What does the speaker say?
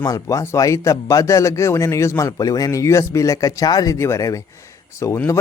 ಮಲ್ಪುವ. So ಐತ ಬದಲ್ಗ್ ಒಂದೆನ್ use ಮಲ್ಪೊಲಿ, ಒಂದೆನ್ USB ಲೆಕ್ಕ ಚಾರ್ಜ್ ದೀವರೆ. ಸೊ ಒಂದು.